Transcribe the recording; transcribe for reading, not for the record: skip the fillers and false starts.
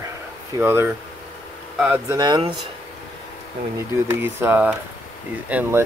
A few other odds and ends. And when you do these inlet